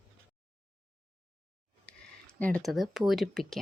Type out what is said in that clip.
അടുത്തത് പൂരിപ്പിക്കുക.